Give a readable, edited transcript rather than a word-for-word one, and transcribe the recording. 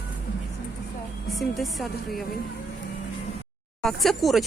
70 гривень. Так, це курочка.